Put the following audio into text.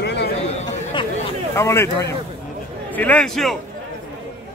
Estamos listos, señor. ¡Silencio!